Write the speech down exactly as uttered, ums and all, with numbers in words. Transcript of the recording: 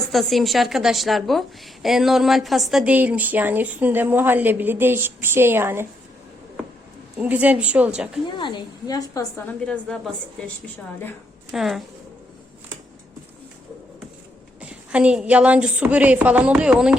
Pastasıymış arkadaşlar bu. E, normal pasta değilmiş yani. Üstünde muhallebili değişik bir şey yani. Güzel bir şey olacak. Yani yaş pastanın biraz daha basitleşmiş hali. Ha. Hani yalancı su böreği falan oluyor. Onun